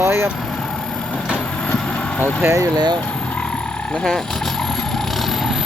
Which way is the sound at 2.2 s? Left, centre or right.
Right.